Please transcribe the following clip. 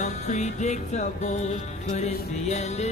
Unpredictable, but in the end.